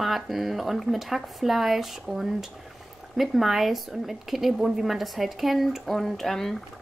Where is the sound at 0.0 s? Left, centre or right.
Centre.